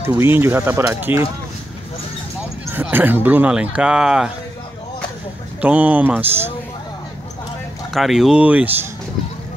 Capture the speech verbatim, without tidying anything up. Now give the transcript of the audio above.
O Índio já tá por aqui. Bruno Alencar, Thomas, Cariús.